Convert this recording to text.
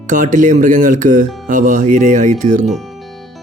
കാട്ടിലെ മൃഗങ്ങൾക്ക് അവ ഇരയായി തീർന്നു.